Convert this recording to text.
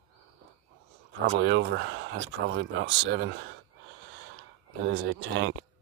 Probably over. That's probably about 7. That is a tank.